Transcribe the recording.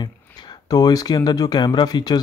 तो इसके अंदर जो कैमरा फीचर्स।